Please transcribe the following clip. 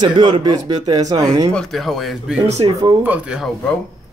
Build a bitch built that song, hey, fuck that hoe ass bitch. Let me see, fool. Fuck that hoe, bro.